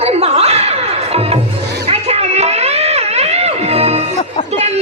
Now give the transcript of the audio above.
মা। আচ্ছা মা, তোমার।